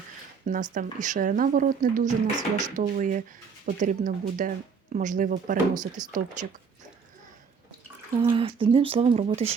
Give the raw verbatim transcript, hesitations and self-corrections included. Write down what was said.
У нас там і ширина ворот не дуже нас влаштовує, потрібно буде, можливо, переносити стовпчик. Одним словом, роботи ще.